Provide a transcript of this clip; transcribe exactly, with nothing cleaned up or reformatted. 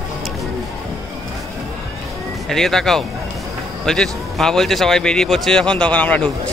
এদিকে তাকাও। বলছে মা বলছে সবাই বেরিয়ে পড়ছে যখন, তখন আমরা ঢুকছি।